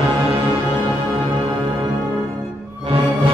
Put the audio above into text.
(no speech)